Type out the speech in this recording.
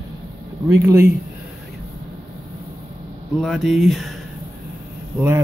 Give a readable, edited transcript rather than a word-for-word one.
Wrigley Bloody.